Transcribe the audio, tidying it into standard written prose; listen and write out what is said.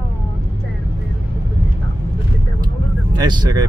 Essere.